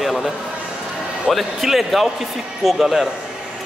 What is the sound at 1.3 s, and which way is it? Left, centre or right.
Speech, centre.